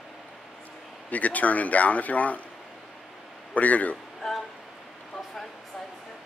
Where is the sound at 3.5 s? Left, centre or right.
Left.